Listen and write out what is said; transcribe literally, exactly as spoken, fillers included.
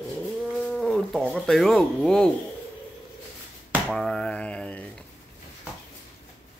Tỏ cái tay luôn. Wow.